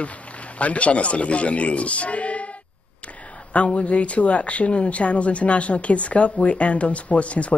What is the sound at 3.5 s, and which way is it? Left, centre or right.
Speech, left.